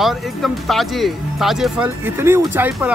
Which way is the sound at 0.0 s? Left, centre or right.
Centre.